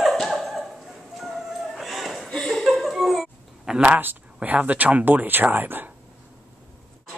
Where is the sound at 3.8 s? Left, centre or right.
Right.